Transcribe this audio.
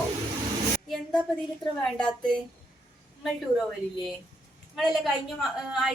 എന്താ ഇതിൽ ഇത്ര വേണ്ടാത്ത? നിങ്ങൾ ടൂർ പോവലില്ലേ? നിങ്ങളല്ലേ കഴിഞ്ഞ ആഴ്ച.